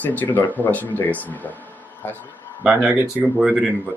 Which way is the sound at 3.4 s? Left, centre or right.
Centre.